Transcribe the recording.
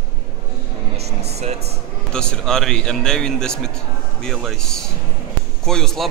Filmēšanas sets. Tas ir arī M90 lielais. Ko jūs